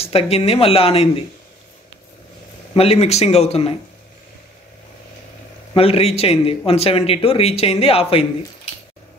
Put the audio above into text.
తగ్గింది, మళ్ళీ ఆన్ అయింది, మళ్ళీ మిక్సింగ్ అవుతున్నాయి, మళ్ళీ రీచ్ అయింది, 172 రీచ్ అయింది, ఆఫ్ అయింది.